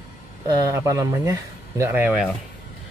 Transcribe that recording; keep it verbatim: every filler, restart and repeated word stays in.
eh, apa namanya, nggak rewel.